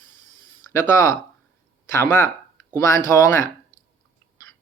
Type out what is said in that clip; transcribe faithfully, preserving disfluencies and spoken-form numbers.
แล้วก็ ถามว่ากุมารทองอ่ะ